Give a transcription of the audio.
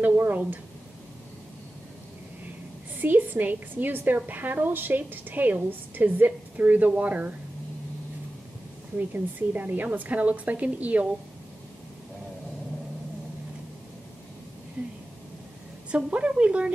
The world. Sea snakes use their paddle-shaped tails to zip through the water. We can see that he almost kind of looks like an eel. Okay. So what are we learning?